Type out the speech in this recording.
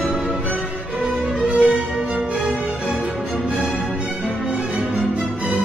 (no speech)